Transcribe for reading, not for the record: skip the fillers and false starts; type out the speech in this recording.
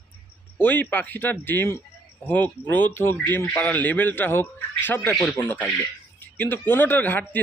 ওই পাখিটার ডিম হোক, গ্রোথ হোক, ডিম পাড়ার লেভেলটা হোক, সবটাই পরিপূর্ণ থাকবে। কিন্তু কোনোটার ঘাটতি।